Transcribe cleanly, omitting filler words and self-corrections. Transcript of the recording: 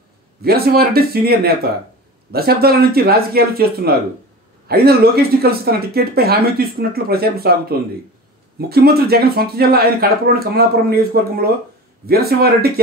Veera Siva Reddy senior నేత, దశాబ్దాల నుంచి రాజకీయాలు చేస్తున్నారు. అయినా లోకేష్ని కలిసి తన టికెట్పై హామీ తీసుకున్నట్లు ప్రచారం సాగుతోంది. ముఖ్యమంత్రి జగన్ సొంత జిల్లా అయిన కడపలోని కమలాపురం నియోజకవర్గంలో వీరశివారెడ్డి